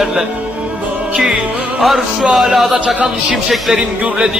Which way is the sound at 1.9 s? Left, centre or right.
Centre.